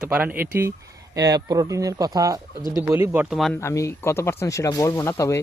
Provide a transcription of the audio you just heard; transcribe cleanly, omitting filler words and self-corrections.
পারেন। এটি প্রোটিনের কথা যদি বলি, বর্তমান আমি কত পার্সেন্ট সেটা বলবো না, তবে।